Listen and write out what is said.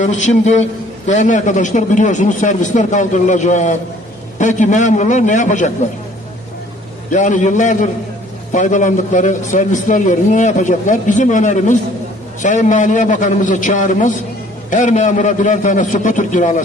Şimdi değerli arkadaşlar, biliyorsunuz servisler kaldırılacak. Peki memurlar ne yapacaklar? Yani yıllardır faydalandıkları servisler yerine ne yapacaklar? Bizim önerimiz, Sayın Maliye Bakanımıza çağrımız, her memura birer tane skuter kiralasın.